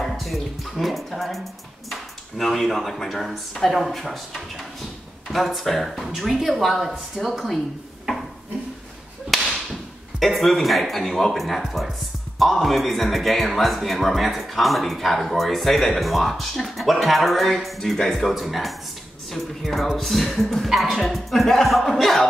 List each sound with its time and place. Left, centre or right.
0.0 s music: centre
1.9 s speech: centre
9.3 s whip: centre
10.1 s speech: centre